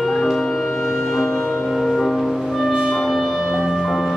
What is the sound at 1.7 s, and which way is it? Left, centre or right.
Music, centre.